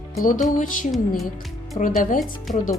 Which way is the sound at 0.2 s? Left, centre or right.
Left.